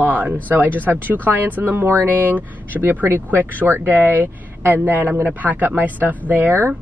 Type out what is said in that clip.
So I just have 2 clients in the morning. Should be a pretty quick, short day. And then I'm gonna pack up my stuff there.